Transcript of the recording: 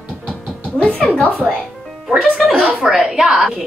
We're just gonna go for it. We're just gonna go for it, yeah.